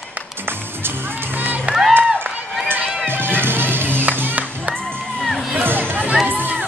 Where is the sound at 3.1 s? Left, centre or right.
Right.